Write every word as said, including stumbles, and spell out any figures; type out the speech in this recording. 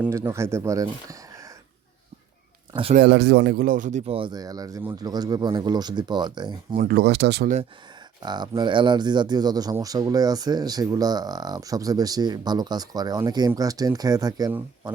টেনও খাইতে পারেন। আসলে অ্যালার্জি অনেকগুলো ওষুধই পাওয়া যায়, অ্যালার্জি মন্টিলুকাস গ্রুপে অনেকগুলো ওষুধই পাওয়া যায়। মন্টিলুকাসটা আসলে আপনার অ্যালার্জি জাতীয় যত সমস্যাগুলোই আছে সেগুলা সবচেয়ে বেশি ভালো কাজ করে। অনেকে এমকাস টেন খেয়ে থাকেন।